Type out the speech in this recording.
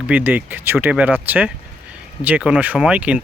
বিদিক ছুটে বেড়াচ্ছে, যে কোনো সময় কিন্তু।